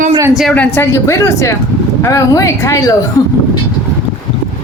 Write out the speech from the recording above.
મમરાને ચેવડાને ચાલ્યું ભર્યું છે, હવે હું ખાઈ લઉં.